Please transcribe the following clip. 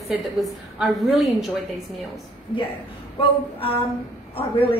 Said that was, I really enjoyed these meals. Yeah, well, I really